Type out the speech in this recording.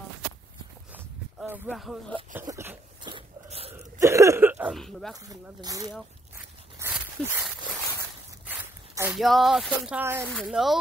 We're back with another video. As y'all sometimes know.